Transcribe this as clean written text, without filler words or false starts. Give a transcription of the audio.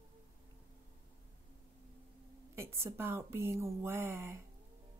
It's about being aware.